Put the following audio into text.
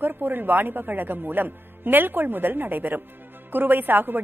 நுகர்பொருள் வாணிப கழகம் மூலம் நெல் கொள்முதல் நடைபெறும். குறுவை சாகுபடி.